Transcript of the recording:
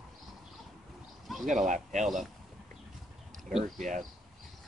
She's got a lap tail though. Whatever she has.